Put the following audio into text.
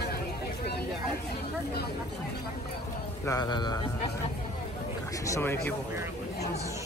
La, la, la. Gosh, there's so many people.